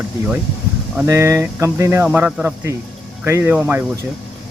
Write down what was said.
પડતી હોય અને કંપનીને અમારા તરફથી કહી દેવામાં આવ્યું છે.